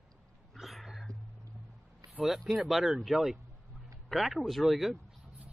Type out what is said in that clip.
Well, that peanut butter and jelly cracker was really good.